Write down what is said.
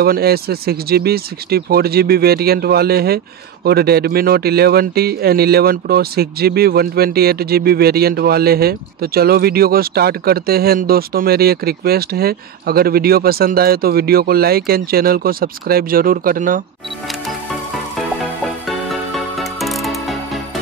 11s 6 GB 64 GB variant वाले हैं और Redmi Note 11T and 11 Pro 6 GB 128 GB variant वाले हैं। तो चलो वीडियो को स्टार्ट करते हैं। दोस्तों मेरी एक रिक्वेस्ट है, अगर वीडियो पसंद आए तो वीडियो को like and channel को सब्सक्राइब ज़रूर करना।